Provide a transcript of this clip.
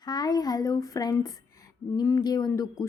Hi hello friends, ನಿಮಗೆ ಒಂದು ಖುಷಿ.